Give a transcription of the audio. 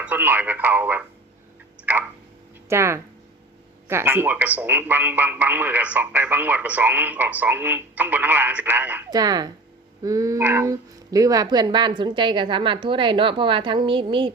ส่วนหน่อยก็เข้าแบบกลับ จ้ากะสิ บางงวดก็สองบางมือก็สองไปบางงวดก็สองออกสองทั้งบนทั้งล่างสินะ จ้า หรือว่าเพื่อนบ้านสนใจก็สามารถโทรได้เนาะเพราะว่าทั้งมี